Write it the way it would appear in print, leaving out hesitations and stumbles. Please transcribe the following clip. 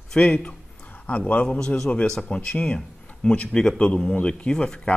Feito. Agora vamos resolver essa continha. Multiplica todo mundo aqui, vai ficar